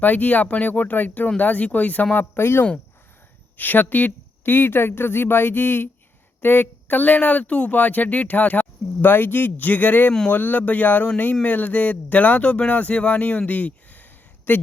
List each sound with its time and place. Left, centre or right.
0.0 s speech: left
2.1 s speech: left
3.6 s speech: left
13.5 s a sound: left